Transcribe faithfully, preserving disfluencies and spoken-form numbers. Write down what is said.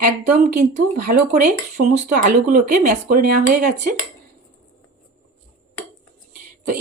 একদম কিন্তু ভালো করে সমস্ত আলুগুলোকে ম্যাশ করে নেওয়া হয়ে গেছে। তো।